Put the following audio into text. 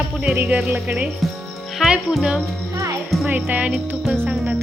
पुणेरी गर्लकडे. हाय पूनम. हाय. माहीत आहे आणि तू पण सांग ना.